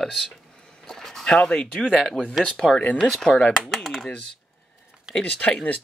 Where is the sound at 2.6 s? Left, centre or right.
Centre.